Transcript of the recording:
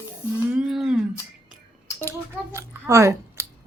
হয়।